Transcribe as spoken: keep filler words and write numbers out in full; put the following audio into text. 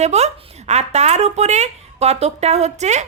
দেব। আর তার উপরে কতকটা হচ্ছে।